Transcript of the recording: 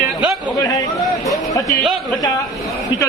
59, 25, 50, 75.